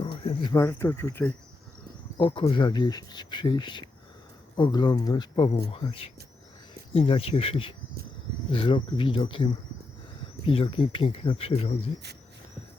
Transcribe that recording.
No więc warto tutaj oko zawiesić, przyjść, oglądnąć, powąchać i nacieszyć wzrok widokiem piękna przyrody.